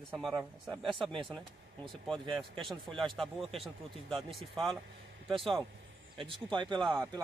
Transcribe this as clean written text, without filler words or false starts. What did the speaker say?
Essa benção, né? Como você pode ver, a questão de folhagem está boa, a questão de produtividade nem se fala. E pessoal, desculpa aí pela